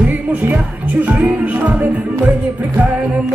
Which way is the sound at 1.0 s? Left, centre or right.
Right.